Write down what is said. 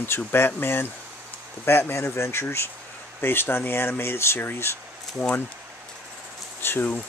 To Batman, the Batman Adventures, based on the animated series. 1, 2.